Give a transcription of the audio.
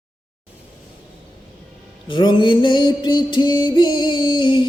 রঙিন এই পৃথিবী।